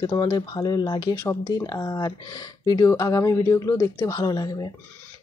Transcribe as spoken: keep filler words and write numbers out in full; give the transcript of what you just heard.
তোমাদের ভালো লাগে সব দিন, আর ভিডিও আগামী ভিডিওগুলো দেখতে ভালো লাগবে।